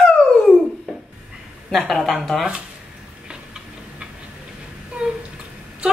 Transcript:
No es para tanto, ¿eh?